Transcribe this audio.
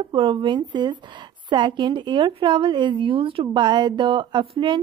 Provinces. Second, air travel is used by the affluent.